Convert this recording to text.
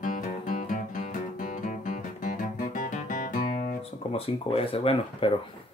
Son como 5 veces, bueno, pero.